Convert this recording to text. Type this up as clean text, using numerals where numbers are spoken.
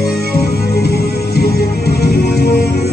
(no speech)